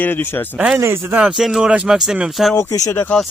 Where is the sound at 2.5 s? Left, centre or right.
Left.